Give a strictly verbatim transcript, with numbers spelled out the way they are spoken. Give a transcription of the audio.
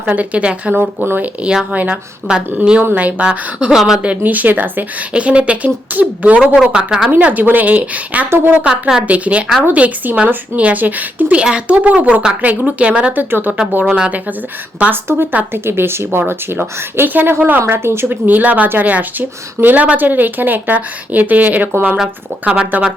আপনাদেরকে দেখানোর কোনো ইয়া হয় না বা নিয়ম নাই বা আমাদের নিষেধ আছে। এখানে দেখেন কি বড় বড় কাঁকড়া, আমি না জীবনে এত বড় কাঁকড়া আর দেখিনি, আরও দেখছি মানুষ নিয়ে আসে, কিন্তু এত বড় বড় কাঁকড়া, এগুলো ক্যামেরাতে যতটা বড় না দেখা যাচ্ছে বাস্তবে তার থেকে বেশি বড় ছিল। এইখানে হলো আমরা তিনশো ফিট নীলা বাজারে আসছি। নীলা বাজারের এইখানে একটা ইয়েতে এরকম আমরা খাবার দাবার।